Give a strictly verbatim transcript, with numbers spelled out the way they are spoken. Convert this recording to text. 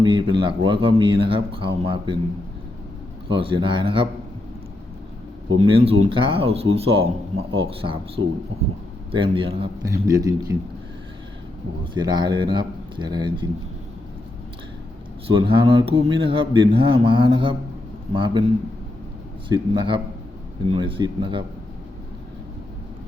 มีเป็นหลักร้อยก็มีนะครับ เข้ามาเป็น ก็เสียดายนะครับ ผมเน้นศูนย์เก้า ศูนย์สองมาออกสามศูนย์โอ้โหแต้มเดียวนะครับ แต้มเดียวจริงๆโอ้เสียดายเลยนะครับ เสียดายจริงๆส่วนฮานอยคู่มินะครับ เด่นห้ามานะครับ มาเป็น สิบนะครับ เป็นหน่วยสิบนะครับ